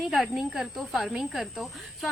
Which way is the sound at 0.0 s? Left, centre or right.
Centre.